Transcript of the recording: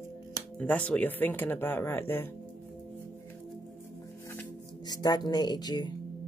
And that's what you're thinking about right there. Stagnated you.